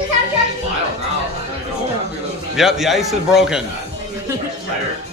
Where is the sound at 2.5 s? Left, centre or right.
Centre.